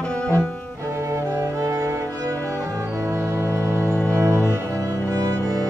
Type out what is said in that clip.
(no speech)